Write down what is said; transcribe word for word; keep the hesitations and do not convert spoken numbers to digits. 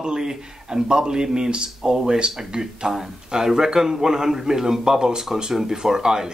Bubbly, and bubbly means always a good time. I reckon one hundred million bubbles consumed before I leave.